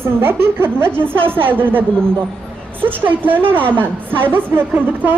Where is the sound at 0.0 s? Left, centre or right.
Right.